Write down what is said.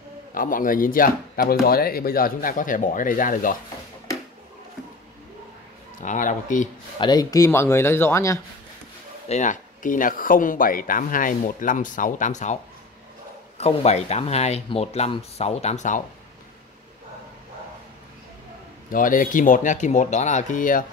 Đó, mọi người nhìn chưa? Đọc được rồi đấy, thì bây giờ chúng ta có thể bỏ cái này ra được rồi. Đó, đọc key. Ở đây key mọi người nói rõ nhá. Đây này, key là 078215686. 078215686. Rồi đây là key 1 nhá, key 1 đó là key.